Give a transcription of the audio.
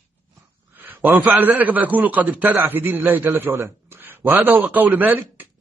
ومن فعل ذلك فيكون قد ابتدع في دين الله جل في علاه. وهذا هو قول مالك.